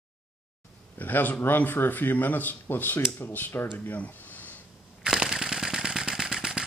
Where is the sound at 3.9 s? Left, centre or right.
Left.